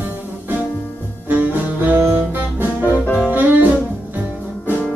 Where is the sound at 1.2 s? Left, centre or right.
Right.